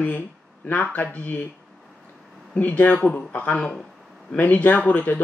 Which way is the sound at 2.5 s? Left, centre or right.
Left.